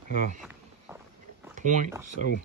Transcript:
point. So